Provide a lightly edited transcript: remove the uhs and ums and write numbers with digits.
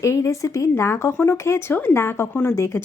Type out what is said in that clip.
এই রেসিপি না কখনো খেয়েছো, না কখনো দেখেছো।